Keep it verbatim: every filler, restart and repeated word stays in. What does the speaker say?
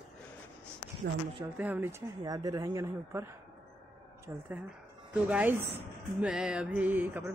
तो हम लोग चलते हैं नीचे, याद रहेंगे नहीं, ऊपर चलते हैं। तो गाइज मैं अभी कपड़े।